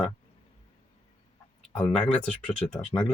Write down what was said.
Ale nagle coś przeczytasz, nagle